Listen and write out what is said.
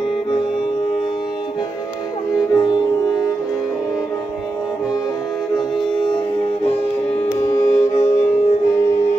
(no speech)